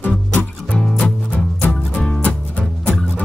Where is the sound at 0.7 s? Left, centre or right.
Centre.